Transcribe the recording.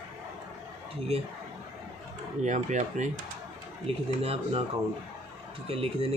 ठीक है, यहाँ पे आपने लिख देना है अपना अकाउंट, ठीक है। लिख देने।